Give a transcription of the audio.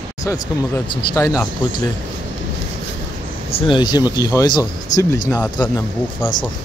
So, jetzt kommen wir dann zum Steinachbrückle. Das sind natürlich immer die Häuser ziemlich nah dran am Hochwasser.